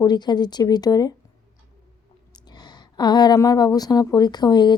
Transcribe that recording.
পরীক্ষা দিচ্ছে ভিতরে। আর আমার বাবুসোনা পরীক্ষা হয়ে গেছে।